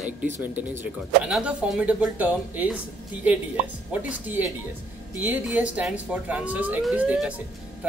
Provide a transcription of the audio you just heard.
ECDIS maintenance record. Another formidable term is TADS. What is TADS? TADS stands for Transverse ECDIS Dataset.